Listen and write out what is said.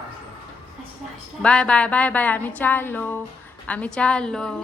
Bye bye bye bye, आम्ही चाललो, आम्ही चाललो.